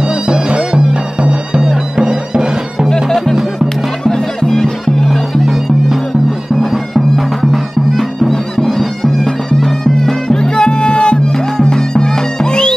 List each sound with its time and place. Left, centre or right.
0.0 s music: right
3.6 s music: left
5.4 s music: centre
8.3 s music: centre
10.3 s music: left